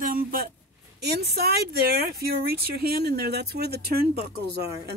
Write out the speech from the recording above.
Them, but inside there, if you reach your hand in there, that's where the turnbuckles are. And